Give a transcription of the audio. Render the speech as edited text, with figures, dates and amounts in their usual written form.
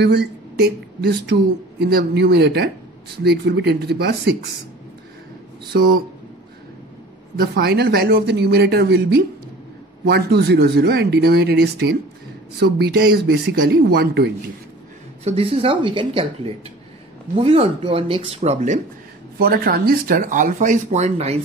We will take this 2 in the numerator, so it will be 10 to the power 6. So the final value of the numerator will be 1200 and denominator is 10. So beta is basically 120. So this is how we can calculate. Moving on to our next problem. For a transistor, alpha is 0.9.